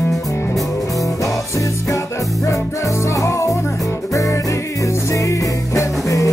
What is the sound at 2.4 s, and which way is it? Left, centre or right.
Music, left.